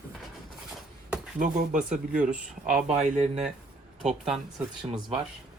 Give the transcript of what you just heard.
Logo basabiliyoruz. A bayilerine toptan satışımız var.